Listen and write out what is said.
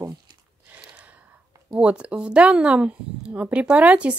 Вот, в данном препарате